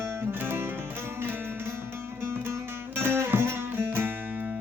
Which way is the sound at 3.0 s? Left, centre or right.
Right.